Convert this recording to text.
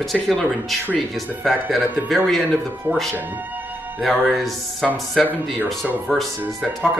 Particular intrigue is the fact that at the very end of the portion, there is some 70 or so verses that talk